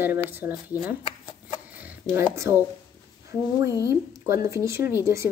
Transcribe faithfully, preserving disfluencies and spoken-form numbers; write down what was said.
Verso la fine. Mi metto qui, quando finisce il video si.